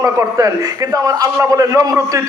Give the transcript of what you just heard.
করতেন। কিন্তু আমার আল্লাহ বলে, নমরুদ তুই